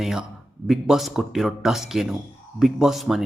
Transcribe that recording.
Big boss ಕೊಟ್ಟಿರೋ task ಏನು? Big boss ಮನೆ.